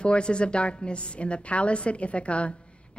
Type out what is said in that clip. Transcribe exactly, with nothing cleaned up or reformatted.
Forces of darkness in the palace at Ithaca.